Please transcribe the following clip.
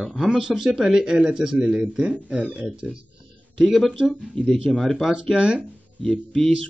हम सबसे पहले LHS ले लेते हैं, LHS। ठीक है बच्चों, ये देखिए हमारे पास क्या है, ये p।